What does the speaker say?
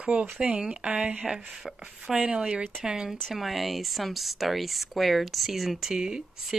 Cool thing, I have finally returned to my Some Story Squared Season 2.